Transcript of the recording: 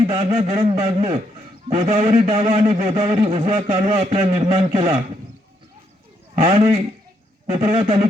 दारणा धरण बांधलं, गोदावरी डावा आणि गोदावरी उजवा कालवा आपल्याला निर्माण केला आणि कोपरगाव तालुक्यात.